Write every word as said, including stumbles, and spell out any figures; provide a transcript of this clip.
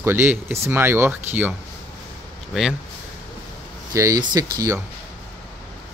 Escolher esse maior aqui, ó. Tá vendo? Que é esse aqui, ó.